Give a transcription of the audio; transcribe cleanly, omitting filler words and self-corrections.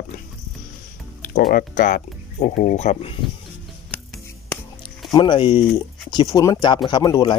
กรองอากาศ โอ้โหครับ มันไอ้ขี้ฝุ่นมันจับนะครับ มันโดนหลาย